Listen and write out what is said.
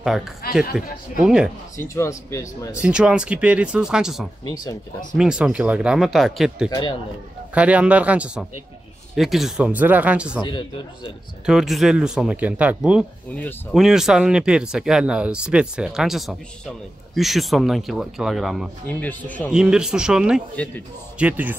Так, кеттик. Бул эмне? Синчуанский перец майда. Синчуанский перецибиз канча сом? 1000 сом килосы. 1000 сом килограммы. Так, кеттик. Кориандр. Кориандр канча сом? 200. 200 сом. Зира канча сом? Зира 450 сом. 450 сом экен. Так, бул? Универсал. Универсальный перец, специя канча сом? 300 сомдон. 300 сомдон килограммы. Имбирь сушеный. Имбирь сушеный? 700. 700.